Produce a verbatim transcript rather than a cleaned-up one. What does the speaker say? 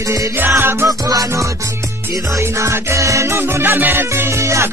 Lilya kukuanoti ithoinake nundu ndamezi.